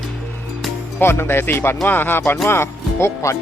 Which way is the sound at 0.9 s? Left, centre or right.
Left.